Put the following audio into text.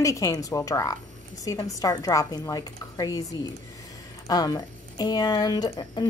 Candy canes will drop. You see them start dropping like crazy. And